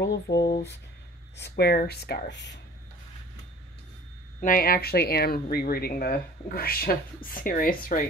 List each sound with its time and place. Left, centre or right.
0.0 s speech: left
1.4 s speech: left
4.4 s speech: left